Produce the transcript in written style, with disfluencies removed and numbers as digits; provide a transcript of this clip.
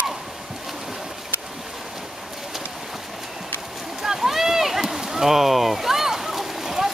Oh.